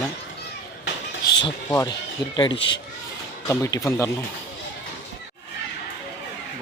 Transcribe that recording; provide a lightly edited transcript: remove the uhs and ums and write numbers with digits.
சாப்பாடு இருட்டாயிடுச்சு. தம்பி டிஃபன் தரணும்.